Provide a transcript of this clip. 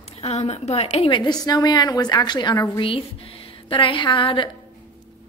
But anyway, this snowman was actually on a wreath that I had.